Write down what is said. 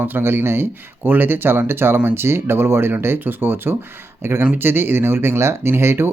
సంవత్సరం కలిగినాయి. కోళ్ళు అయితే చాలా అంటే చాలా మంచి డబుల్ బాడీలు ఉంటాయి, చూసుకోవచ్చు. ఇక్కడ కనిపించేది ఇది నెవులు పింగళ. దీని హైటు.